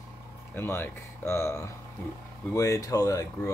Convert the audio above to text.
And like, we waited till they like grew